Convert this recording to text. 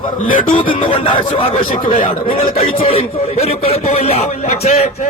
ലഡു തിന്നുകൊണ്ട് ആഘോഷിക്കുകയാണ്. നിങ്ങൾ കഴിച്ചോളിൻ, ഒരു കുഴപ്പമില്ല. പക്ഷേ